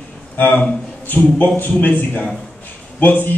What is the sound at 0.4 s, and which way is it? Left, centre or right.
A man's voice, left.